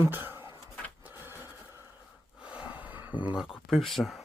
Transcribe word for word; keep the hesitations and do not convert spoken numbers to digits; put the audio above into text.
Накупився.